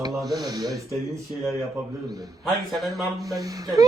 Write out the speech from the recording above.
Allah demedi ya. İstediğiniz şeyler yapabilirim dedi. Hangi sen benim abim ben.